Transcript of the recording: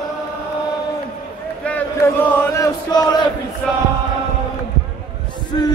Que gol Eusko Lepizzan.